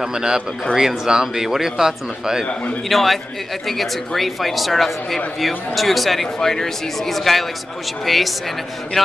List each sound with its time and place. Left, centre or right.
0.0 s speech: centre
2.9 s speech: centre